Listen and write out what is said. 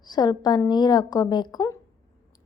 ಸ್ವಲ್ಪ ನೀರು ಹಾಕ್ಕೋಬೇಕು.